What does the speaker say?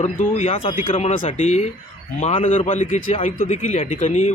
परंतु याच अतिक्रमणासाठी महानगरपालिकेचे आयुक्त देखील या ठिकाणी.